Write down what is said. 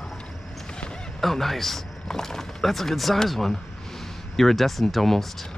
Oh, nice. That's a good size one. Iridescent almost.